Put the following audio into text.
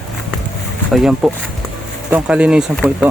Ayan po. Itong kalinisan po ito.